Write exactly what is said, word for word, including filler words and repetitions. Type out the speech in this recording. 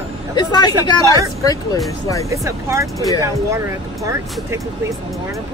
It's like it got like sprinklers. Like it's a park, but yeah. It got water at the park, so technically it's a water park.